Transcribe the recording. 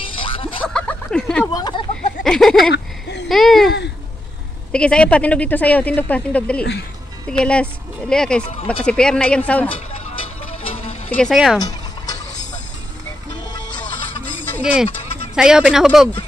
Sige, sayo pa, tindog dito sayo, tindog pa, tindog dali. Sige, last. Dali kay baka si PR na iyang sound. Sige, sayo. Sige. Sayo pinahubog.